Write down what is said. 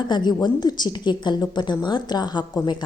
ಹಾಗಾಗಿ ಒಂದು ಚಿಟಿಕೆ ಕಲ್ಲುಪ್ಪನ್ನು ಮಾತ್ರ ಹಾಕ್ಕೊಬೇಕಾಗುತ್ತೆ.